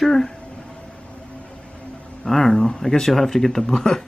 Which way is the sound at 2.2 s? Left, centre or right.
Centre.